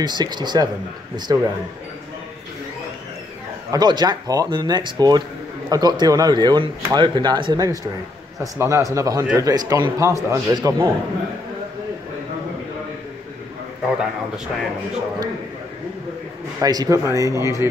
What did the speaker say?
267. It's still going. I got jackpot, and then the next board, I got deal or no deal, and I opened that and it said Mega Street. I know that's another 100, but it's gone past the 100, it's got more. I don't understand, I'm sorry. Basically, you put money in, you usually